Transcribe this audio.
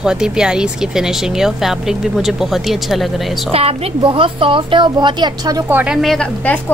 बहुत ही प्यारी इसकी फिनिशिंग है और फैब्रिक भी मुझे बहुत ही अच्छा लग रहा है। फैब्रिक बहुत सॉफ्ट है और बहुत ही अच्छा, जो कॉटन में बेस्ट।